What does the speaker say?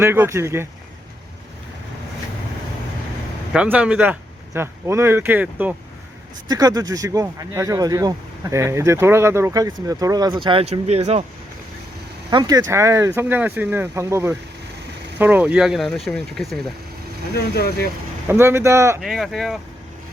가늘고 길게. 감사합니다. 자, 오늘 이렇게 또 스티커도 주시고 하셔가지고 예, 이제 돌아가도록 하겠습니다. 돌아가서 잘 준비해서 함께 잘 성장할 수 있는 방법을 서로 이야기 나누시면 좋겠습니다. 안전운전 하세요. 감사합니다. 안녕히 가세요.